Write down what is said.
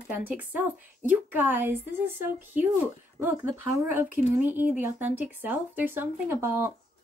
Authentic self. You guys, this is so cute. Look, the power of community, the authentic self. There's something about